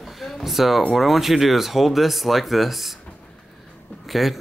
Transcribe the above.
So what I want you to do is hold this like this. Okay,